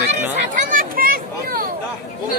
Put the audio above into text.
Мекунанд.